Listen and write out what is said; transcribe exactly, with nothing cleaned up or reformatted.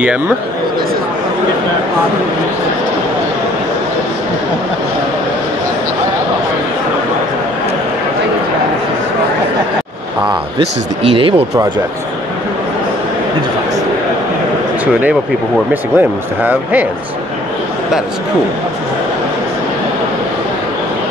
M. Ah, this is the e-nabled project. To enable people who are missing limbs to have hands. That is cool.